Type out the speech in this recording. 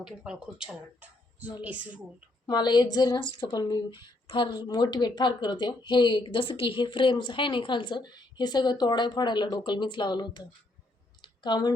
की मला खूप छान वाटतं. पीसफुल. मला येत जरी नसतं पण मी फार मोटिवेट फार करते. हे जसं की हे फ्रेम्स आहे नाही खालचं, हे सगळं तोडाय फोडायला डोकं मीच लावलं होतं. का?